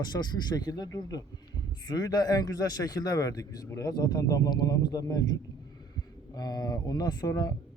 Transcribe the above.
Ağaçlar şu şekilde durdu. Suyu da en güzel şekilde verdik biz buraya. Zaten damlamalarımız da mevcut. Ondan sonra.